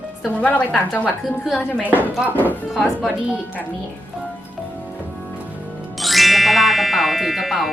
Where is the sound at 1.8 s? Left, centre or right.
Right.